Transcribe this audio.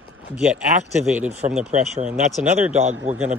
get activated from the pressure. And that's another dog we're going to